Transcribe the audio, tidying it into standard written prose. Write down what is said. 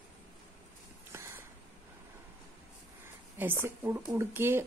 ऐसे उड़ उड़ के।